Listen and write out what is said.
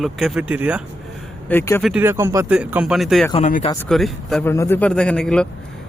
Cafeteria. এই cafeteria কোম্পানিতেই এখন আমি কাজ করি। তারপর নদীর পাড়ে দেখেন এগুলো।